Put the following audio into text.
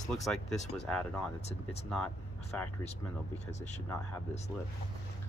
Looks like this was added on. It's not a factory spindle because it should not have this lip.